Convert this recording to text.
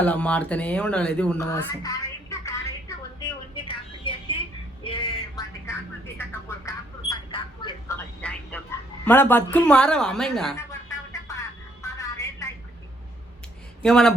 మారుతూనే ఉండాలి. ఇది ఉన్న వాసం. మన బతుకులు మారవా అమ్మ? ఇంకా మన.